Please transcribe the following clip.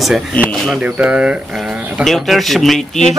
আপোনাৰ দেউতাৰ স্মৃতি।